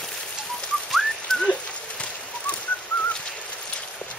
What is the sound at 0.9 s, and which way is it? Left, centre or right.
Whistling, centre.